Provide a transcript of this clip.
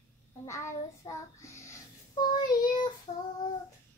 When I was 4 years old.